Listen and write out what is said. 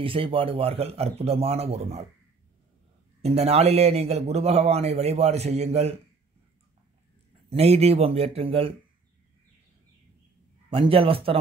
இசைபாடுவார்கள். அற்புதமான ஒரு நாள். இந்த நாளிலே நீங்கள் குரு பகவானை வழிபாடு செய்யுங்கள். நெய் தீபம் ஏற்றுங்கள். மஞ்சள் வஸ்திரம்.